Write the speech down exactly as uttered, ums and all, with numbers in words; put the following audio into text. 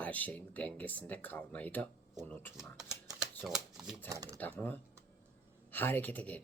Her şeyin dengesinde kalmayı da unutma. So, bir tane daha harekete geç.